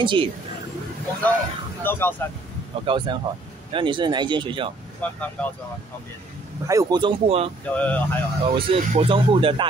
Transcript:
级？我都高三。哦，高三哈。那你是哪一间学校？万芳高中啊，旁边。还有国中部吗？有，还有。哦，我是国中部的大。